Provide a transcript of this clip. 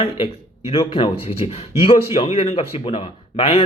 X 이렇게 나오지, 그지? 이것이 0이 되는 값이 뭐 나와? 마이너스.